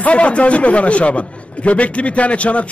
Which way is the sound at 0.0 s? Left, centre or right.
Left.